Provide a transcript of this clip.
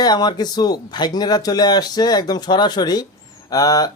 আমার কিছু ভাগ্নেরা চলে আসছে একদম সরাসরি।